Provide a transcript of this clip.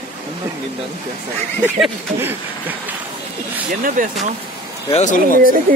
என்ன பேசணும்? ஏதாவது சொல்லுங்க.